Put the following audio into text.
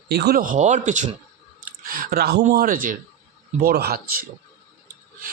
এগুলো হওয়ার পেছনে রাহু মহারাজের বড় হাত ছিল।